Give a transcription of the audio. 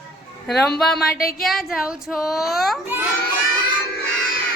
રમવા માટે ક્યાં જાઓ છો?